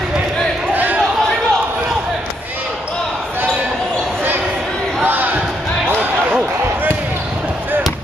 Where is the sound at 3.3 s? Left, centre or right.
Right.